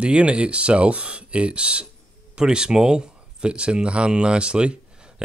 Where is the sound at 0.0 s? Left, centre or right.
Right.